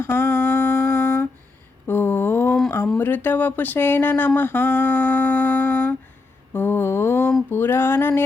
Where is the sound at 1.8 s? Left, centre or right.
Left.